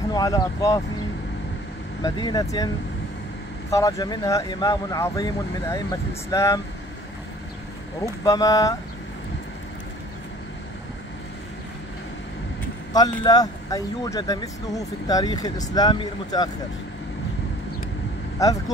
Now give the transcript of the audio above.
نحن على أطراف مدينة خرج منها إمام عظيم من أئمة الإسلام، ربما قل أن يوجد مثله في التاريخ الإسلامي المتأخر. أذكر.